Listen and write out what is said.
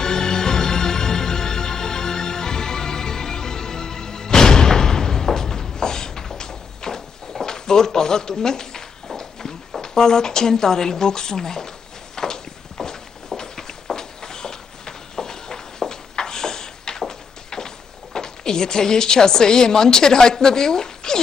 Որ պալատում է։ Պալատ չեն տարել, բոքսում է։ Եթե ես չասեի, Էման չէր հայտնվի ու։